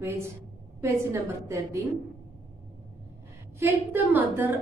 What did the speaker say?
Page number 13. Help the mother.